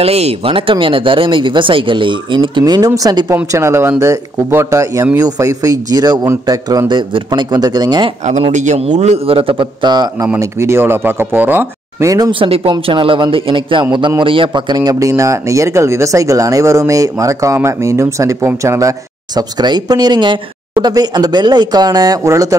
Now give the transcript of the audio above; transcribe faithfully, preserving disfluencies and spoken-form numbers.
வணக்கம் என தருமை விவசாயிகளே, இன்னைக்கு மீண்டும் சந்திப்போம் சேனலை வந்து Kubota M U five five zero one tractor வந்து விற்பனைக்கு வந்திருக்குதுங்க. அதனுடைய முழு விவரத்தை பற்றா நம்ம இன்னைக்கு வீடியோவில் பார்க்க போகிறோம். மீண்டும் சந்திப்போம் சேனலை வந்து இன்னைக்கு தான் முதன்முறையாக பார்க்குறீங்க அப்படின்னா நேயர்கள் விவசாயிகள் அனைவருமே மறக்காமல் மீண்டும் சந்திப்போம் சேனலை சப்ஸ்கிரைப் பண்ணிடுங்க. கூடவே அந்த பெல் ஐக்கான ஒரு அழுத்த.